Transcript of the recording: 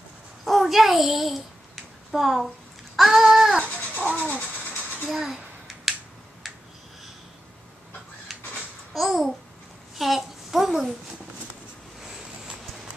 Oh yeah. Ball. Oh. Oh yeah. Oh. Hey, boom boom.